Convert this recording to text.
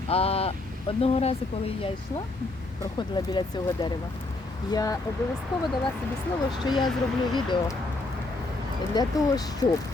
А одного разу, коли я йшла, проходила біля цього дерева, я обов'язково дала собі слово, що я зроблю відео для того, щоб.